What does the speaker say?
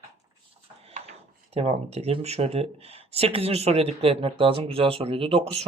Devam edelim. Şöyle 8. soruya dikkat etmek lazım. Güzel soruydu. 9.